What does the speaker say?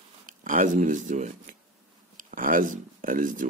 عزم الازدواج، عزم الازدواج.